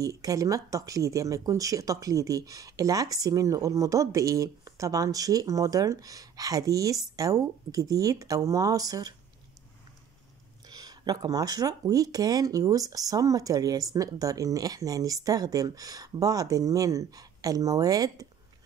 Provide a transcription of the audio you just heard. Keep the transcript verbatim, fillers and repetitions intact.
كلمة تقليدي، لما يكون شيء تقليدي العكس منه المضاد إيه؟ طبعا شيء modern، حديث أو جديد أو معاصر. رقم عشرة، we can use some materials، نقدر إن إحنا نستخدم بعض من المواد.